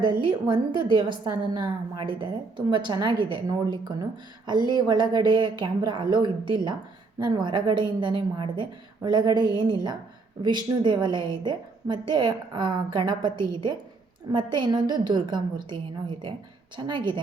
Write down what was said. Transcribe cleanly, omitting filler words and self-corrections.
ಒಂದು ದೇವಸ್ಥಾನನ ಮಾಡಿದ್ದಾರೆ, ತುಂಬ ಚೆನ್ನಾಗಿದೆ ನೋಡ್ಲಿಕ್ಕೂ. ಅಲ್ಲಿ ಒಳಗಡೆ ಕ್ಯಾಮ್ರಾ ಅಲೋ ಇದ್ದಿಲ್ಲ, ನಾನು ಹೊರಗಡೆಯಿಂದನೇ ಮಾಡಿದೆ. ಒಳಗಡೆ ಏನಿಲ್ಲ, ವಿಷ್ಣು ದೇವಾಲಯ ಇದೆ, ಮತ್ತು ಗಣಪತಿ ಇದೆ, ಮತ್ತು ಇನ್ನೊಂದು ದುರ್ಗಾ ಮೂರ್ತಿ ಏನೋ ಇದೆ, ಚೆನ್ನಾಗಿದೆ.